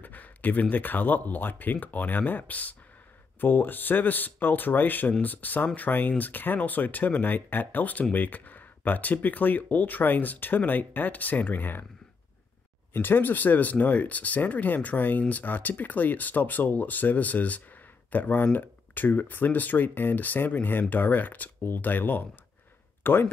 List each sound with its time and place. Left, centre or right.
0.0 s speech: left
12.9 s speech: left